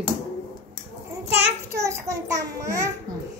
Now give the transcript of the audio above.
Tap చూసుకుంటామ్మా.